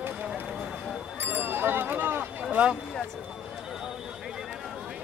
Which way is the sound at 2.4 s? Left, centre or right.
Right.